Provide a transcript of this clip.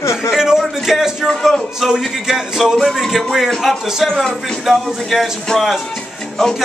In order to cast your vote, so Olivia can win up to $750 in cash and prizes. Okay.